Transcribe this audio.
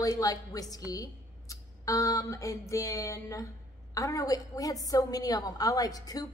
Really like Whiskey. And then, I don't know, we had so many of them. I liked Coop.